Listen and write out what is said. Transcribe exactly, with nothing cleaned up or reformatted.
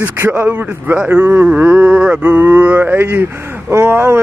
Covered by.